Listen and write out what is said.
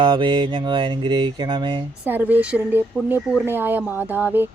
ഞങ്ങളെ അനുഗ്രഹിക്കണമേ. സർവേശ്വരന്റെ പുണ്യപൂർണയായ മാതാവേ,